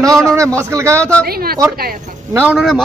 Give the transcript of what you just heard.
ना उन्होंने मास्क लगाया था और ना उन्होंने।